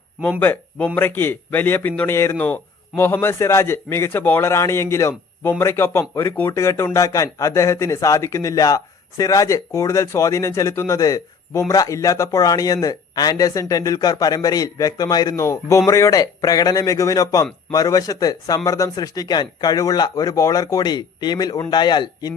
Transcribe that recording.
മുമ്പ് ബുംറയ്ക്ക് വലിയ പിന്തുണയായിരുന്നു. മുഹമ്മദ് സിറാജ് മികച്ച ബോളറാണ് എങ്കിലും ബുംറയ്ക്കൊപ്പം ഒരു കൂട്ടുകെട്ട് ഉണ്ടാക്കാൻ അദ്ദേഹത്തിന് സാധിക്കുന്നില്ല. സിറാജ് കൂടുതൽ സ്വാധീനം ചെലുത്തുന്നത് ബുംറ ഇല്ലാത്തപ്പോഴാണ് എന്ന് ആൻഡേഴ്സൺ ടെണ്ടുൽക്കർ പരമ്പരയിൽ വ്യക്തമായിരുന്നു. ബുംറയുടെ പ്രകടന മികവിനൊപ്പം മറുവശത്ത് സമ്മർദ്ദം സൃഷ്ടിക്കാൻ കഴിവുള്ള ഒരു ബോളർ കൂടി ടീമിൽ ഉണ്ടായാൽ.